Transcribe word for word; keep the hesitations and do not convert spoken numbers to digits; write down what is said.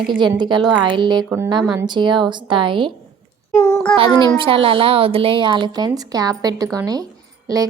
జంతికలు ఆయిల్ లేకుండా మంచిగా వస్తాయి. పది నిమిషాలు అలా వదిలేయాలి ఫ్రెండ్స్, క్యాప్ పెట్టుకొని. లేక.